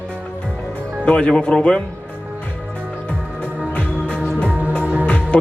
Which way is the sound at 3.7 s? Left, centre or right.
Left.